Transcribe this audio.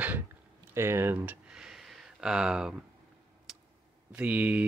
And the